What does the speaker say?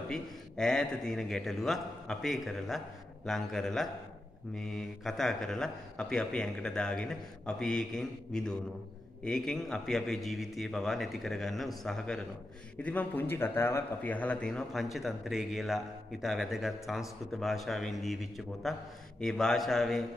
අපි ඈත තියෙන ගැටලුවක් අපේ කරලා ලං කරලා මේ කතා කරලා අපි අපේ ඇඟට දාගෙන අපි ඒකෙන් විඳවනවා. ඒකෙන් අපි අපේ ජීවිතය පවා නැති කරගන්න උත්සාහ කරනවා. ඉතින් මම පුංචි කතාවක් අපි අහලා තියෙනවා පංචතන්ත්‍රය කියලා ඉතා වැදගත් සංස්කෘත භාෂාවෙන් ලියවිච්ච පොතක්. ඒ භාෂාවෙන්.